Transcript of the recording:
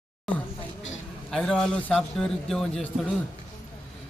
హైదరాబాద్లో సాఫ్ట్వేర్ ఉద్యోగం చేస్తాడు.